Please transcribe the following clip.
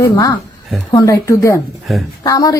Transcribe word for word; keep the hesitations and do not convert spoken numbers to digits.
মা, ফোনটা একটু দেন। তা আমার।